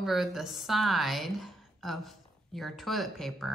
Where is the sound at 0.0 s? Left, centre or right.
Centre.